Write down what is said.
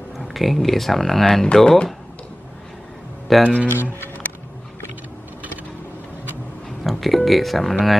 Oke, G sama dengan Do. Dan oke, G sama dengan